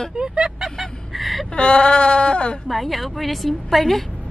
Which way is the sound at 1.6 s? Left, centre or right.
Left.